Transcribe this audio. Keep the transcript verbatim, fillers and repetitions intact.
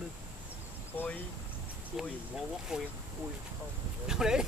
Ôi, ôi, ôi, ôi, ôi. Đâu đấy.